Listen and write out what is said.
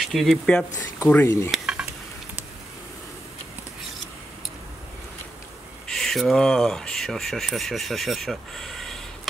4-5 куриные. Всё, всё, всё, всё, всё, всё, всё, всё.